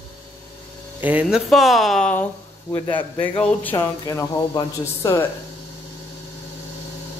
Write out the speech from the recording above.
In the fall with that big old chunk and a whole bunch of soot.